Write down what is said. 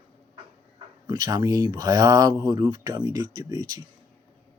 বলছে আমি এই ভয়াবহ রূপটা আমি দেখতে পেয়েছি।